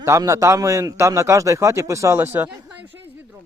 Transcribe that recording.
Там на кожній хаті писалося. Я знаю, що я з відром.